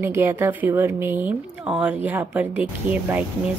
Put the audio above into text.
गया था फीवर में ही। और यहाँ पर देखिए बाइक में।